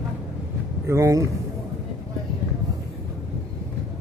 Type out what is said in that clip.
এবং।